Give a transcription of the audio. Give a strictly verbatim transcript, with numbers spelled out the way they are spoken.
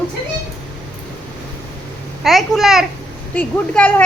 এই কুলার, তুই good girl.